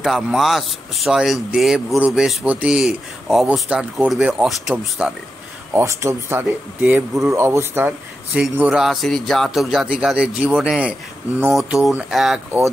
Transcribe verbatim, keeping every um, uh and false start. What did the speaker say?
মাস স্বয়ং দেবগুরু বৃহস্পতি অবস্থান করবে অষ্টম স্থানে। অষ্টম স্থানে দেবগুরুর অবস্থান সিংহ রাশির জাতক জাতিকাদের জীবনে নতুন এক।